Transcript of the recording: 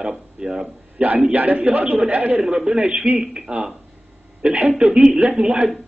رب يا رب. يعني بس برضه في الآخر ربنا يشفيك. الحتة دي لازم واحد.